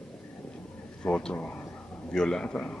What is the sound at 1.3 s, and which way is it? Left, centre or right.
Speech, left.